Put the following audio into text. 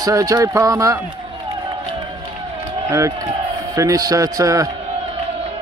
Joe Palmer finish at.